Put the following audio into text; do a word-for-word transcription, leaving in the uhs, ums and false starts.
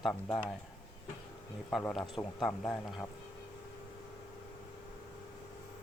ต่ำได้ นี้ปรับระดับสูงต่ำได้นะครับ